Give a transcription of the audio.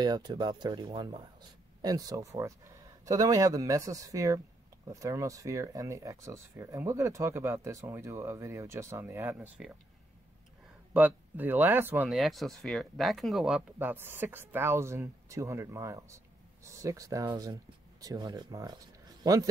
Up to about 31 miles, and so forth. So then we have the mesosphere, the thermosphere, and the exosphere. And we're going to talk about this when we do a video just on the atmosphere. But the last one, the exosphere, that can go up about 6,200 miles. 6,200 miles. One thing.